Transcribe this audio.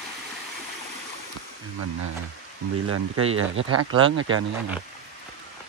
Mình đi lên cái thác lớn ở trên này cả nhà.